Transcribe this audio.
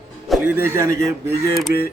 తెలుగుదేశానికి బీజేపీ.